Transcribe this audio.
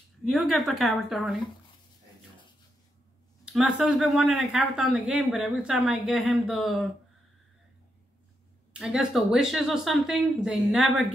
You'll get the character, honey. I know. My son's been wanting a character on the game, but every time I get him the, I guess the wishes or something, they never